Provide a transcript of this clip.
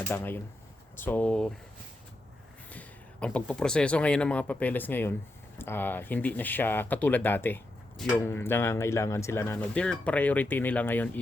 Ngayon. So, ang pagpoproseso ngayon ng mga papeles ngayon, hindi na siya katulad dati. Yung nangangailangan sila na ano, their priority nila ngayon.